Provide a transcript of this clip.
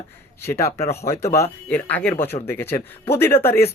সেটা আপনারা হয়তোবা এর আগের বছর দেখেছেন। প্রতিটা তার।